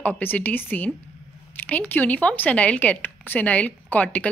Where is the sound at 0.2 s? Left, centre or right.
Left.